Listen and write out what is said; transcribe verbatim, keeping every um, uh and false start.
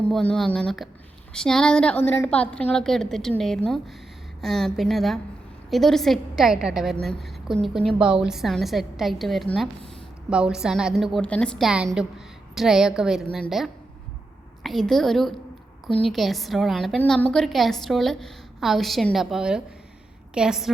വന്ന് വാങ്ങാമെന്നൊക്കെ. പക്ഷെ ഞാനതിന്റെ ഒന്ന് രണ്ട് പാത്രങ്ങളൊക്കെ എടുത്തിട്ടുണ്ടായിരുന്നു. പിന്നെ അതാ ഇതൊരു സെറ്റായിട്ടാട്ടോ വരുന്നത്. കുഞ്ഞു കുഞ്ഞു ബൗൾസാണ്, സെറ്റായിട്ട് വരുന്ന ബൗൾസാണ്. അതിന്റെ കൂടെ തന്നെ സ്റ്റാൻഡും ട്രേ ഒക്കെ വരുന്നുണ്ട്. ഇത് ഒരു കുഞ്ഞു കാസറോളാണ്. പിന്നെ നമുക്കൊരു കാസറോൾ ആവശ്യമുണ്ട്. അപ്പോൾ ഒരു കാസറോൾ.